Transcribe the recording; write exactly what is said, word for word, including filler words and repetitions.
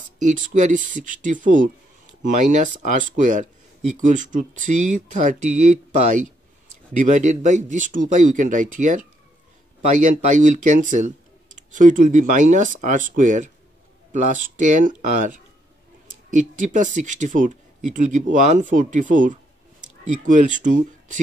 eight square is sixty-four minus r square equals to three thirty-eight pi divided by this two pi we can write here, pi and pi will cancel, so it will be minus r square plus ten r, eighty plus sixty-four, it will give one forty-four equals to three.